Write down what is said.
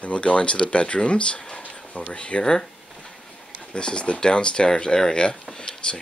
And we'll go into the bedrooms over here. This is the downstairs area. So